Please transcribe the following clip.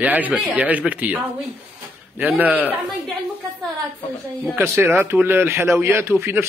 يعجبك تيا. آه oui. لأن زعما يبيع المكسرات. المكسرات ولا الحلويات وفي نفس.